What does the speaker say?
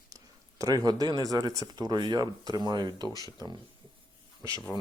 3 години за рецептурою, я тримаю довше, там, щоб